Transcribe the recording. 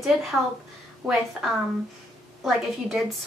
It did help with like if you did